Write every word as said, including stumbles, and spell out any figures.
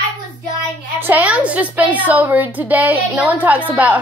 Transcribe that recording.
I was dying. Chaeyoung's just been so rude today. No one talks about